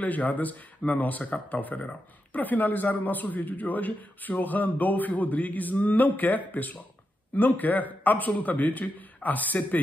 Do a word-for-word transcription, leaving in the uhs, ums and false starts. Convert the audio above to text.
Privilegiadas na nossa capital federal. Para finalizar o nosso vídeo de hoje, o senhor Randolfe Rodrigues não quer, pessoal, não quer absolutamente a C P I.